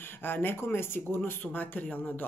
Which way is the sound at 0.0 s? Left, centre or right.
Left.